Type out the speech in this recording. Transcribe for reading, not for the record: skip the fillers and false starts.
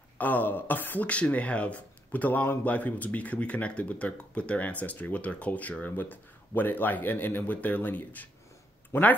affliction they have with allowing black people to be reconnected with their ancestry, with their culture, and with what it like, and with their lineage. When I